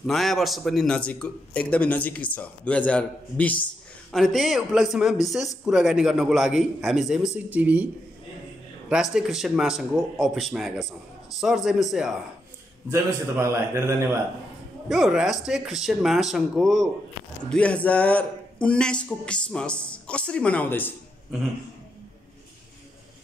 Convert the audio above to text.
नयाँ वर्ष पनि नजिक, एकदमै नजिक छ 2020। अनि त्यही उपलक्ष्यमा विशेष कुराकानी गर्नको लागि हामी जयमसीह टिभी राष्ट्रिय क्रिस्चियन महासङ्घको अफिसमा आएका छौँ। सर जयमसीह। जयमसीह, तपाईँलाई धेरै धन्यवाद। यो राष्ट्रिय क्रिस्चियन महासङ्घको 2019को क्रिसमस कसरी मनाउँदैछ?